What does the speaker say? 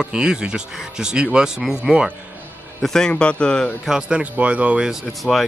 Fucking easy, just eat less and move more. The thing about the calisthenics bar though is it's like